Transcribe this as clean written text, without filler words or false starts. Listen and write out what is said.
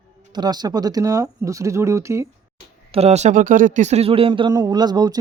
तर अशा पद्धतीनं दुसरी जोडी होती. तर अशा प्रकारे तिसरी जोडी आहे मित्रांनो उल्हास भाऊची.